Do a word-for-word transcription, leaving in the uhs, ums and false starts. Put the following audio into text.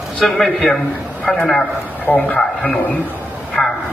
ซึ่งไม่เพียงพัฒนาโครงข่ายถนนทาง